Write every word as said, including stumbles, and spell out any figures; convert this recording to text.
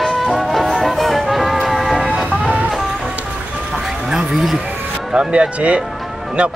என்ன வெயில். தம்பியாச்சு, என்ன?